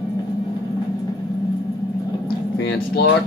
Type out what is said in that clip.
Advanced lock.